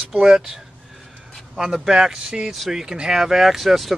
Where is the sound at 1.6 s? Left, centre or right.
Centre.